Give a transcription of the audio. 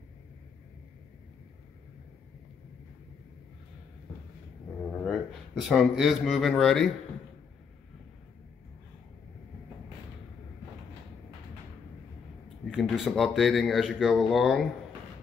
All right, this home is move-in ready. You can do some updating as you go along.